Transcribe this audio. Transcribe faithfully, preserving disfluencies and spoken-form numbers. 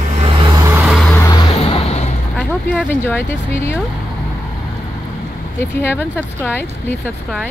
I hope you have enjoyed this video. If you haven't subscribed, please subscribe.